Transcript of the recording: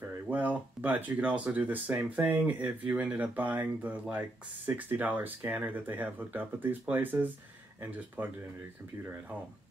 Very well. But you could also do the same thing if you ended up buying the like $60 scanner that they have hooked up at these places and just plugged it into your computer at home.